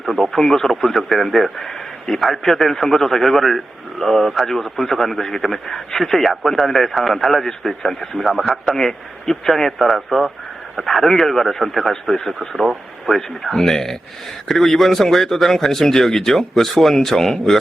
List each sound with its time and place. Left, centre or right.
0.0 s a man's voice: centre